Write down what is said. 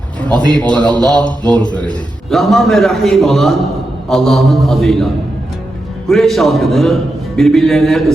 Azim olan Allah doğru söyledi. Rahman ve Rahim olan Allah'ın adıyla. Kureyş halkını birbirlerine